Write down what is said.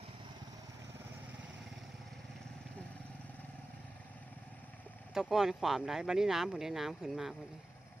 แต่ก่อนขวามได้ บัดนี้น้ำพุ้นเด้ น้ำขึ้นมาพุ้นเด้